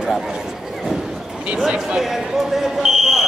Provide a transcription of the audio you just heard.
We need 6, bud.